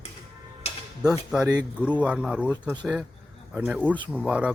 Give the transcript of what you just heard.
10 તારીખ ગુરુવારના રોજ થશે અને ઉર્સ મુબારક.